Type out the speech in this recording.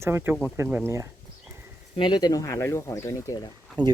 ทำไมจุกมันเป็นแบบนี้อะ ไม่รู้แต่หนูหารอยรั่วของไอ้ตัวนี้เจอแล้ว มันอยู่